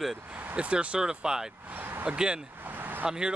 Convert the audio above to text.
If they're certified. Again, I'm here to